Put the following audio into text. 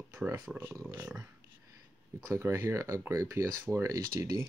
Peripherals, whatever. You click right here, upgrade PS4 HDD.